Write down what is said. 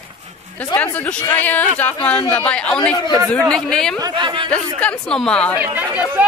Das ganze Geschreie darf man dabei auch nicht persönlich nehmen. Das ist ganz normal.